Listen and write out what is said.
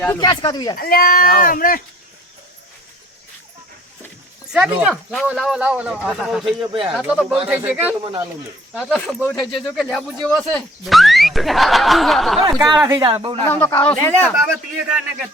તું ક્યાં કરું યાર? અલ્યા હમણાં. છે બીજો? લાવો લાવો લાવો લાવો. આટલો બહુ થઈ ગયો ભાઈ. આટલો તો બહુ થઈ ગયો કે? તમને આલો મેં. આટલો તો બહુ થઈ ગયો, જો કે લેબુ જેવો છે. કાળા થઈ જાય બહુ. આમ તો કાળો. લે લે બાબા, તું એ કાળા.